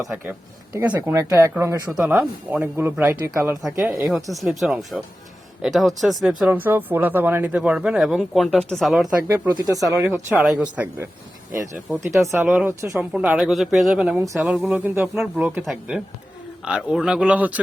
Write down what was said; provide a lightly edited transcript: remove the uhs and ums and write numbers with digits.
থাকে, ঠিক আছে? কোনো একটা এক রঙের সুতা না, অনেকগুলো ভ্যারাইটির কালার থাকে। এই হচ্ছে স্লিভসের অংশ, এটা হচ্ছে স্লিভসের অংশ, ফুল হাতা বানিয়ে নিতে পারবেন এবং কন্ট্রাস্টে সালোয়ার থাকবে। প্রতিটা সালোয়ারই হচ্ছে 2.5 গজ থাকবে। এই যে প্রতিটা সালোয়ার হচ্ছে সম্পূর্ণ 2.5 গজে পেয়ে যাবেন এবং সালোয়ারগুলো কিন্তু আপনার ব্লকে থাকবে। আর ওড়নাগুলো হচ্ছে।